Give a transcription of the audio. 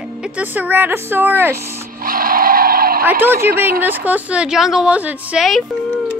It's a Ceratosaurus! I told you being this close to the jungle wasn't safe.